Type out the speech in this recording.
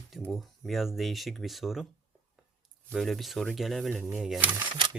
Bu biraz değişik bir soru. Böyle bir soru gelebilir. Niye gelmesin?